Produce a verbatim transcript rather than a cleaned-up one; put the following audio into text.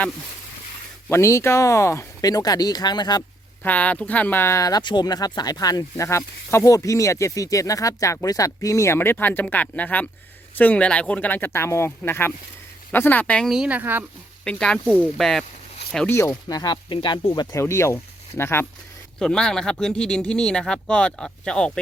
วันนี้ก็เป็นโอกาสดีอีกครั้งนะครับ พาทุกท่านมารับชมนะครับ สายพันธุ์นะครับข้าวโพดพรีเมียร์เจ็ดสี่เจ็ดนะครับจากบริษัทพรีเมียร์เมล็ดพันธุ์จำกัดนะครับ ซึ่งหลาย ๆ คนกำลังจับตามองนะครับ ลักษณะแปลงนี้นะครับ เป็นการปลูกแบบแถวเดียวนะครับ เป็นการปลูกแบบแถวเดียวนะครับ ส่วนมากนะครับ พื้นที่ดินที่นี่นะครับ ก็จะออกเป็น